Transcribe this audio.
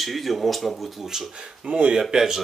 Видео, может, она будет лучше. Ну и опять же,